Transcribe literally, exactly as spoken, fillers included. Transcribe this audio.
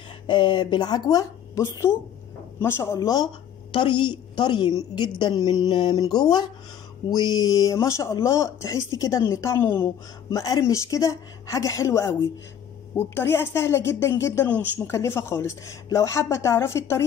آه بالعجوه. بصوا ما شاء الله طري طري جدا من من جوه، وما شاء الله تحسي كده ان طعمه مقرمش كده، حاجة حلوة قوي وبطريقة سهلة جدا جدا ومش مكلفة خالص. لو حابة تعرفي الطريقة.